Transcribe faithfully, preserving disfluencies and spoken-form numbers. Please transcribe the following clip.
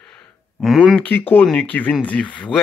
Moun ki koni ki vin di vrè.